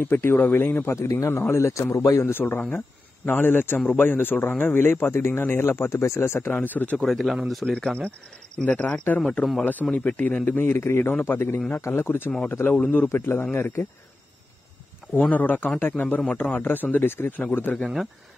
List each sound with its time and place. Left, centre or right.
0.1 s a man's voice: left
2.3 s a man's voice: left
7.1 s speech: centre
7.6 s a man's voice: centre; by 13.8 s left
15.1 s a man's voice: centre